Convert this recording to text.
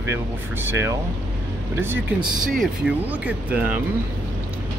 Available for sale. But as you can see, if you look at them,